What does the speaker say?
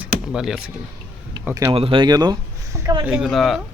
বালি আছে কিনা। ওকে, আমাদের হয়ে গেল। এইগুলা।